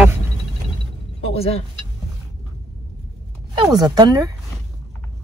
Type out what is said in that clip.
What was that? That was a thunder.